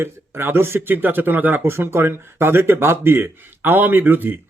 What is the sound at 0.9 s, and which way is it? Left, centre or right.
Speech, right.